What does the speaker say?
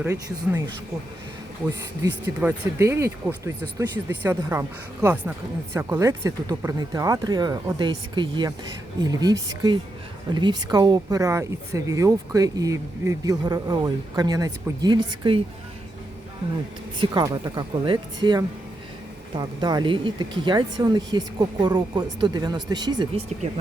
Речі, знижку. Ось 229 коштують за 160 грам. Класна ця колекція. Тут оперний театр одеський є, і львівський, Львівська опера, і це Вірьовки, і Ой, Кам'янець-Подільський. Ну, цікава така колекція. Так, далі. І такі яйця у них є Кокороко 196 за 215.